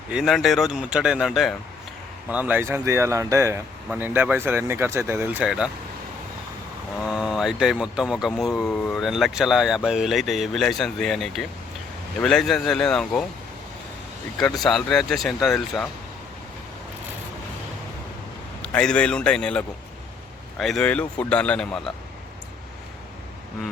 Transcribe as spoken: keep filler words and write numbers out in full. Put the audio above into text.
ఏంటంటే ఈరోజు ముచ్చట ఏంటంటే, మనం లైసెన్స్ తీయాలంటే మన ఇండియా పైసలు ఎన్ని ఖర్చు అవుతాయి తెలుసా? ఇక్కడ అయితే మొత్తం ఒక మూడు రెండు లక్షల యాభై వేలు అయితే హెవీ లైసెన్స్ తీయనీకి. హెవీ లైసెన్స్ వెళ్ళేదనుకో, ఇక్కడ సాలరీ వచ్చేసి ఎంత తెలుసా? ఐదు వేలు ఉంటాయి నెలకు. ఐదు వేలు ఫుడ్ అందులోనే మళ్ళా.